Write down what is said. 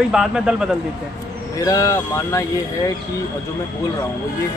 बाद में दल बदल देते हैं। मेरा मानना ये है कि और जो मैं बोल रहा हूँ वो ये है।